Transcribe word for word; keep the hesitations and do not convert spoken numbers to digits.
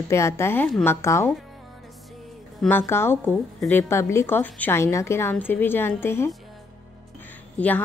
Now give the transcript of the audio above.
पे आता है मकाओ। मकाओ को रिपब्लिक ऑफ चाइना के नाम से भी जानते हैं। यहाँ।